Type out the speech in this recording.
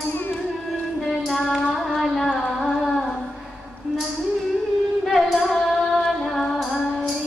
Nandlala Nandlala.